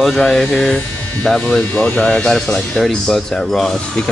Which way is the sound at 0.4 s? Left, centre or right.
Centre.